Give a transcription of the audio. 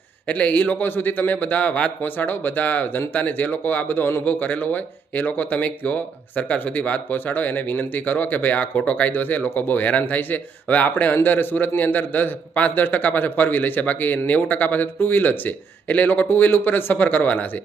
એટલે એ લોકો સુધી તમે બધા વાત પહોંચાડો, બધા જનતાને, જે લોકો આ બધો અનુભવ કરેલો હોય એ લોકો તમે કહો, સરકાર સુધી વાત પહોંચાડો, એને વિનંતી કરો કે ભાઈ આ ખોટો કાયદો છે, લોકો બહુ હેરાન થાય છે. હવે આપણે અંદર સુરતની અંદર 5-10% પાસે ફોર વ્હીલ છે, બાકી 90% પાસે ટુ વ્હીલ જ છે, એટલે એ લોકો ટુ વ્હીલ ઉપર જ સફર કરવાના છે.